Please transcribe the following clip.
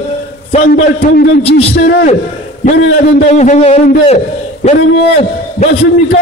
쌍발통 정치 시대를 열어야 된다고 생각하는데 여러분 맞습니까?